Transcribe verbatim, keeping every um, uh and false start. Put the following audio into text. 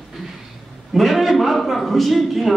मेरै मात्र खुसी किन?